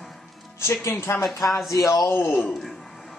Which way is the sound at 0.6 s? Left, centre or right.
Left.